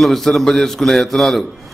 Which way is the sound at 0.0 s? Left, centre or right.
Centre.